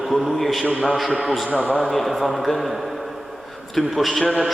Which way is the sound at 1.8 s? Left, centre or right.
Centre.